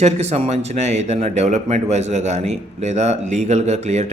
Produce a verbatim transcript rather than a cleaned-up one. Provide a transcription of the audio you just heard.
వెంచర్కి సంబంధించిన ఏదైనా డెవలప్మెంట్ వైజ్గా కానీ లేదా లీగల్గా క్లియర్.